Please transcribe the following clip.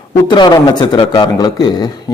உத்திராடம் நட்சத்திரக்காரங்களுக்கு.